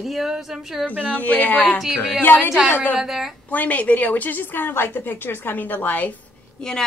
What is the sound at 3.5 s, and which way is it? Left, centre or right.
A woman's voice, left.